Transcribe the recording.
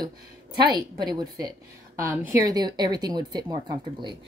Tight, but it would fit. Here, everything would fit more comfortably.